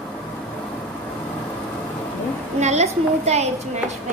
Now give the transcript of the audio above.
நல்லா ஸ்மூத் ஆயிடுச்சு மேஷ்.